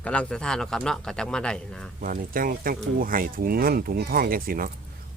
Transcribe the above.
กำลังศรัทธาเนาะครับเนาะก็จังมาได้นะ มานี่จังปูให้ถุงเงินถุงทองจังซี่เนาะ